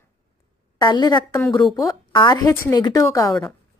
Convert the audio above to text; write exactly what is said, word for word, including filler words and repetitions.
తల్లి రక్తం group RH negative కావడం.